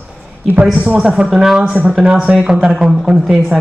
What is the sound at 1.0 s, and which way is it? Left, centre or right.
Speech, centre.